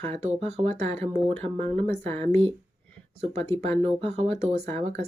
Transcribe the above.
Svākkhāto bhagavatā dhammo, dhammaṃ namassāmi. Supaṭipanno bhagavato sāvaka